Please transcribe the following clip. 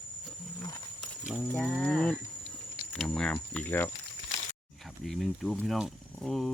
จ้า งามๆอีกแล้ว ครับอีกหนึ่งจูมพี่น้องโอ้